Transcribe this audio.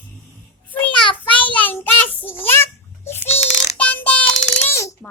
Full of island Kasiyak, feet and daily.